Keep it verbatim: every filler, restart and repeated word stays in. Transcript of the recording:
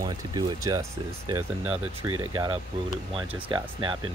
To do it justice. There's another tree that got uprooted. One just got snapped in.